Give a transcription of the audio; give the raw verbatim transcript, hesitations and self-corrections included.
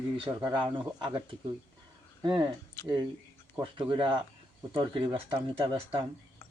BJP সরকার আনো আগের থেকেই। হ্যাঁ, এই কষ্ট করে তরকারি বেচতাম, ইটা বেচতাম।